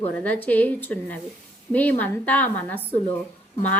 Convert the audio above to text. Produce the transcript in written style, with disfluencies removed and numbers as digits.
బురద చేయుచున్నవి. మేమంతా మనస్సులో.